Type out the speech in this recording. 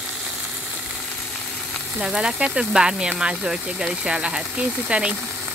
Leveleket, ezt bármilyen más zöldséggel is el lehet készíteni.